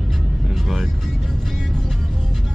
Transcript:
It's like.